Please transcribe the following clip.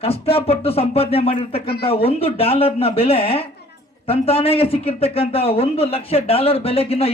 ಕಷ್ಟಪಟ್ಟು ಸಂಪಾದನೆ ಮಾಡಿರ್ತಕ್ಕಂಥ $1ನ ಬೆಲೆ ತಂತಾನೆಗೆ ಸಿಕ್ಕಿರ್ತಕ್ಕಂಥ $1 ಲಕ್ಷ ಬೆಲೆಗಿನ್ನ.